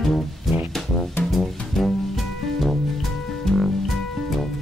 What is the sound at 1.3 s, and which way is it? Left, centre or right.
Music, centre.